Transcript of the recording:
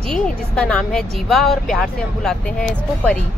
जी, जिसका नाम है जीवा और प्यार से हम बुलाते हैं इसको परी।